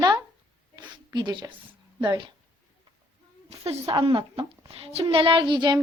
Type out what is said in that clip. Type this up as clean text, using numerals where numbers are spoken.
Gideceğiz. Böyle. Kısacası anlattım. Şimdi neler giyeceğimi.